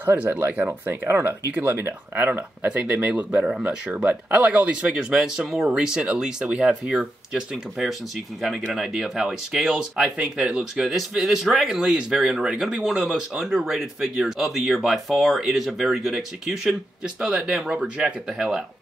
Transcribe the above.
cut as I'd like, I don't think. I don't know. You can let me know. I don't know. I think they may look better. I'm not sure, but I like all these figures, man. Some more recent Elites that we have here, just in comparison, so you can kind of get an idea of how he scales. I think that it looks good. This Dragon Lee is very underrated. Going to be one of the most underrated figures of the year by far. It is a very good execution. Just throw that damn rubber jacket the hell out.